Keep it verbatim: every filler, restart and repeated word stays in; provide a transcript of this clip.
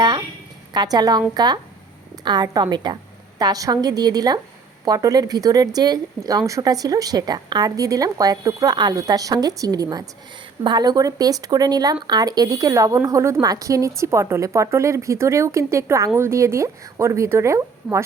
কাঁচা লঙ্কা আর টমেটো, তার সঙ্গে দিয়ে দিলাম পটলের ভিতরের যে অংশটা ছিল সেটা, আর দিয়ে দিলাম কয়েক টুকরো আলু, তার সঙ্গে চিংড়ি মাছ। ভালো করে পেস্ট করে নিলাম। আর এদিকে লবণ হলুদ মাখিয়ে নিচ্ছি পটলে। পটলের ভিতরেও কিন্তু একটু আঙুল দিয়ে দিয়ে ওর ভিতরেও মশলা।